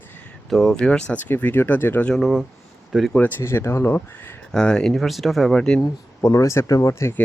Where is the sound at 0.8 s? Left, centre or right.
Centre.